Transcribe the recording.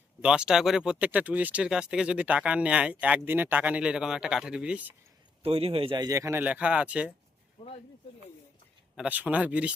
10 টাকা করে প্রত্যেকটা টুরিস্টের কাছ থেকে যদি টাকা নেয়, একদিনের টাকা নিলে এরকম একটা কাঠের ব্রিজ তৈরি হয়ে যায়। যে এখানে লেখা আছে একটা সোনার ব্রিজ।